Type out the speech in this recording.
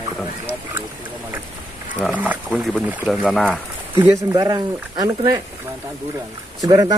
Nah, kuwi penyuburan tanah. Tiga sembarang anu kena. Tanduran. Sembarang.